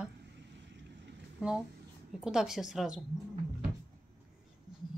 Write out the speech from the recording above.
Ну, и куда все сразу?